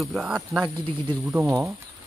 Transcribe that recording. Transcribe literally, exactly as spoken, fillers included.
बिराद ना गिदिर गिदिरबो दङ।